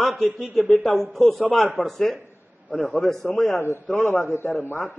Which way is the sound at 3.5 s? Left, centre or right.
Left.